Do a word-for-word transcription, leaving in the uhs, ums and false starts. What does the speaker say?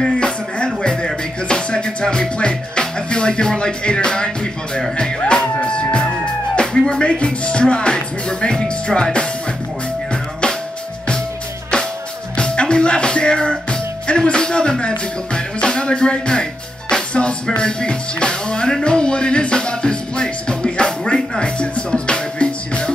Made some headway there because the second time we played, I feel like there were like eight or nine people there hanging out with us, you know? We were making strides. We were making strides, is my point, you know? And we left there, and it was another magical night. It was another great night at Salisbury Beach, you know? I don't know what it is about this place, but we have great nights at Salisbury Beach, you know?